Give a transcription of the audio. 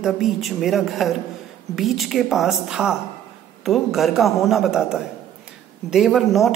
The beach, मेरा घर बीच के पास था, तो घर का होना बताता है। They were not.